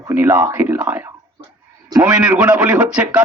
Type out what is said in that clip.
ইলা আখিরিল আয়া। মুমিনের গুণাবলী হচ্ছে।